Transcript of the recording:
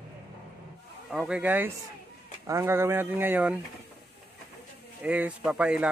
Okay guys, ang gagawin natin ngayon is papailaw.